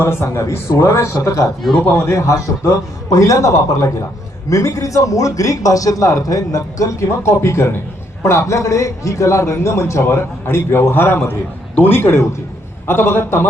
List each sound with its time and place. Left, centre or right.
0.0 s a man's voice: left